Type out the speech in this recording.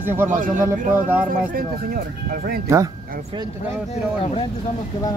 Esa información no le puedo dar, maestro. Al frente, señor. Al frente. ¿Ah? Al frente están los Al frente son los que van.